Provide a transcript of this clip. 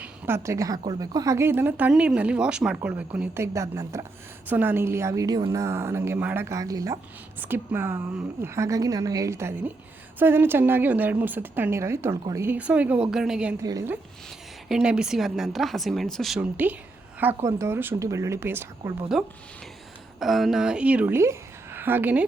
ಪಾತ್ರೆಗೆ ಹಾಕ್ಕೊಳ್ಬೇಕು. ಹಾಗೆ ಇದನ್ನು ತಣ್ಣೀರಿನಲ್ಲಿ ವಾಶ್ ಮಾಡ್ಕೊಳ್ಬೇಕು ನೀವು ತೆಗೆದಾದ ನಂತರ. ಸೊ ನಾನು ಇಲ್ಲಿ ಆ ವಿಡಿಯೋವನ್ನು ನನಗೆ ಮಾಡೋಕ್ಕಾಗಲಿಲ್ಲ, ಸ್ಕಿಪ್, ಹಾಗಾಗಿ ನಾನು ಹೇಳ್ತಾ ಇದ್ದೀನಿ. ಸೊ ಇದನ್ನು ಚೆನ್ನಾಗಿ ಒಂದು 2-3 ಸತಿ ತಣ್ಣೀರಲ್ಲಿ ತೊಳ್ಕೊಳ್ಳಿ. ಹೀಗೆ. ಸೊ ಈಗ ಒಗ್ಗರಣೆಗೆ ಅಂತ ಹೇಳಿದರೆ ಎಣ್ಣೆ ಬಿಸಿ ಆದ ನಂತರ ಹಸಿಮೆಣಸು, ಶುಂಠಿ ಹಾಕುವಂಥವ್ರು ಶುಂಠಿ ಬೆಳ್ಳುಳ್ಳಿ ಪೇಸ್ಟ್ ಹಾಕ್ಕೊಳ್ಬೋದು, ಈರುಳ್ಳಿ, ಹಾಗೆಯೇ.